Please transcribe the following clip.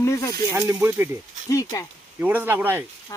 आणि लिंबोळी पेटी आहे. ठीक आहे. एवढंच लागवड आहे.